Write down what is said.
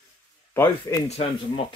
Both in terms of